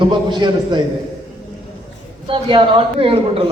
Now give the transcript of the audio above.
ತುಂಬಾ ಖುಷಿ ಅನಿಸ್ತಾ ಇದೆ. Sir, we are all ಹೇಳ್ಬಿಟ್ರಲ್ಲ.